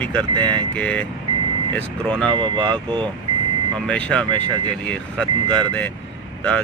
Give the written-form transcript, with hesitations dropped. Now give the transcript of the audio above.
करते हैं कि इस कोरोना वबा को हमेशा हमेशा के लिए ख़त्म कर दें।